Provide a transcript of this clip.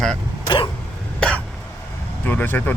ฮะ จูนโดยใช้ตัว